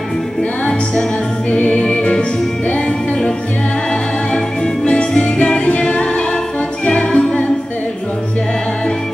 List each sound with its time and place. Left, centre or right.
1.8 s music: left
4.8 s music: left